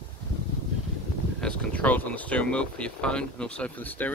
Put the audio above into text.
Has controls on the steering wheel for your phone and also for the stereo.